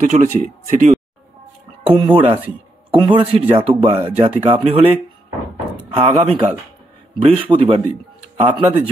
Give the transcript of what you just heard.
চলেছে সেটি কুম্ভ রাশি। কুম্ভ রাশির জাতক বা জাতিকা আপনি হলে আগামীকাল বৃহস্পতিবার দিন আপনাদের।